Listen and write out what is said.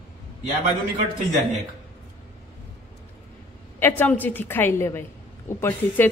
એ આ બાજુની કટ થઈ જાય એક. એ ચમચીથી ખાઈ લેવાય ઉપરથી.